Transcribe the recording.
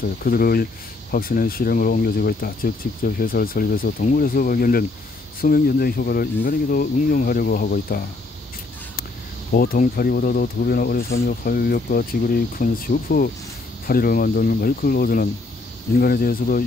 그들의 확신은 실행으로 옮겨지고 있다. 즉 직접 회사를 설립해서 동물에서 발견된 수명 연장 효과를 인간에게도 응용하려고 하고 있다. 보통 파리보다도 두 배나 오래 살며 활력과 지구력이 큰 슈퍼 파리를 만든 마이클 로즈는 인간에 대해서도.